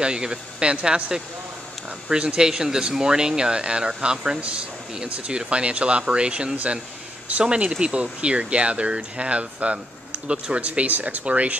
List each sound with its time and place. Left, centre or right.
0.0 s speech: centre